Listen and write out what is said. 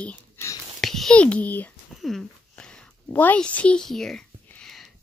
Piggy. Why is he here?